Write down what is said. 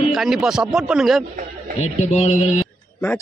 கண்டிப்பாக சப்போர்ட் பண்ணுங்க. 8 பால்கள். மேட்ச்.